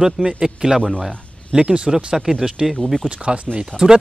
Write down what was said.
सूरत में एक किला बनवाया, लेकिन सुरक्षा की दृष्टि वो भी कुछ खास नहीं था। सूरत।